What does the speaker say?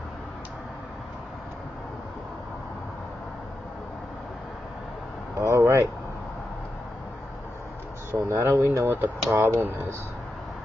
Alright. So now that we know what the problem is,